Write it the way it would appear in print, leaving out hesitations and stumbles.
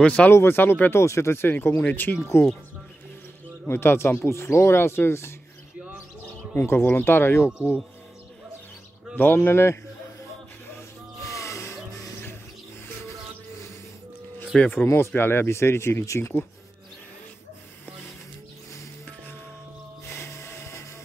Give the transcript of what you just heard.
Vă salut, vă salut pe toți cetățenii Comunei Cincu. Uitați, am pus flori astăzi. Muncă voluntară, eu cu doamnele. Să fie frumos pe alea bisericii din Cincu.